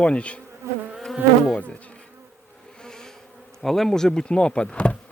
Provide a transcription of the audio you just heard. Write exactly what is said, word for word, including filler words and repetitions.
Ніч долазять. Але може бути напад.